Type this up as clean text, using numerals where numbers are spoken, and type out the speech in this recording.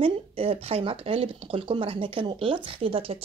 من Primark. غير اللي بغيت نقول لكم راه ما كانوا لا تخفيضات لا.